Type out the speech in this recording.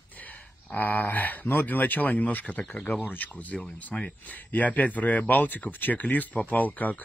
Но для начала немножко так оговорочку сделаем. Смотри, я опять в Rail Baltica в чек-лист попал как